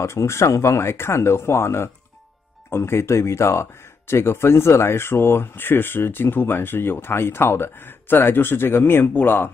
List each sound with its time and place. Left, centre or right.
0.0 s speech: left